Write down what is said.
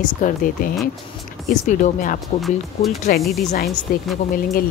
Miss कर देते हैं। इस वीडियो में आपको बिल्कुल ट्रेंडी डिज़ाइंस देखने को मिलेंगे।